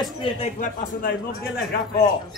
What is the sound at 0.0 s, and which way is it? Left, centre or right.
A man's voice, left.